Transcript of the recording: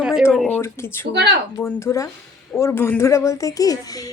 তো ওর কিছু বন্ধুরা, ওর বন্ধুরা বলতে কি।